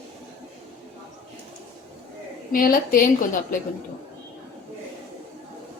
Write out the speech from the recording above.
மேலே தேன் கொஞ்சம் அப்ளை பண்ணிக்குவோம்.